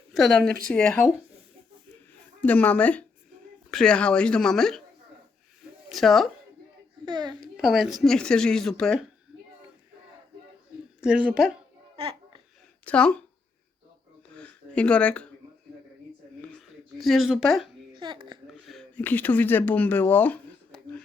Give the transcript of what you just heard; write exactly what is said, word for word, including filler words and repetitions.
Kto do mnie przyjechał? Do mamy? Przyjechałeś do mamy? Co? Powiedz, nie chcesz jeść zupy? Zjesz zupę? Co? Igorek? Zjesz zupę? Jakiś tu widzę boom było.